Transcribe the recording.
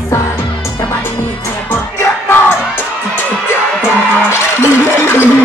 Get mad! Get mad!